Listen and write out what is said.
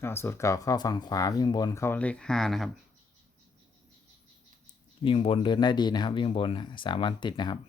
ก็สูตรเก่าเข้าฝั่งขวาวิ่งบนเข้าเลข5นะครับ วิ่งบนเดินได้ดีนะครับ วิ่งบน3วันติดนะครับ